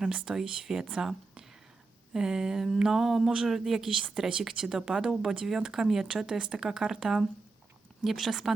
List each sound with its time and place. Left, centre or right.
0.1 s speech: centre